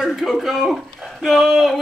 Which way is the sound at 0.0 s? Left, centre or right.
Centre.